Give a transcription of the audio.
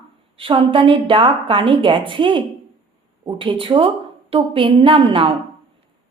সন্তানের ডাক কানে গেছে? উঠেছ তো পেন্নাম নাও।